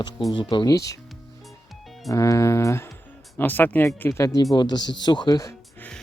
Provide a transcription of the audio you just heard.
Uzupełnić. No, ostatnie kilka dni było dosyć suchych.